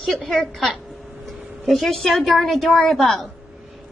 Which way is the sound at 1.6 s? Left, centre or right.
Centre.